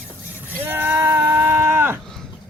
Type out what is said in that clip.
Yeah!